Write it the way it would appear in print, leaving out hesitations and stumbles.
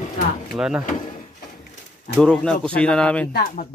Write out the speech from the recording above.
Wala na. Durog na ang kusina namin.